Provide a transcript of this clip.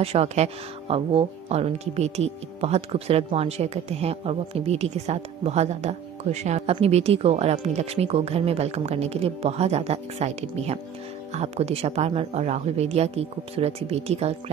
शौक है और वो और उनकी बेटी एक बहुत खूबसूरत बॉन्ड शेयर करते हैं और वो अपनी बेटी के साथ बहुत ज़्यादा खुश हैं। अपनी बेटी को और अपनी लक्ष्मी को घर में welcome करने के लिए बहुत ज़्यादा एक्साइटेड भी हैं। आपको दिशा परमार और राहुल वैद्य की खूबसूरत सी बेटी का।